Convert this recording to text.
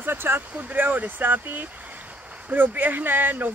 Začátku 2. 10. proběhne.